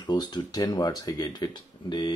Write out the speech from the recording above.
Close to 10 watts I get it. The